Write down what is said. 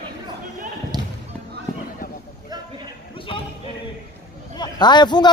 Haya, funga.